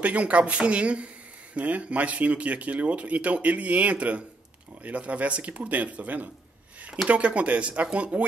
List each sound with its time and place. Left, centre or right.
0.0 s speech: right